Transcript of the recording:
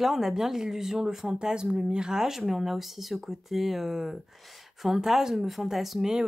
Là, on a bien l'illusion, le fantasme, le mirage, mais on a aussi ce côté fantasme, fantasmé.